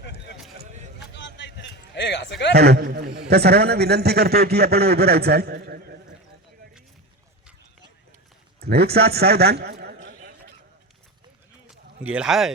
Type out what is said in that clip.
Hello, त्या सर्वांना विनंती करतोय की आपण उभं राहायचं आहे. एक साथ सावधान. गेल हाय.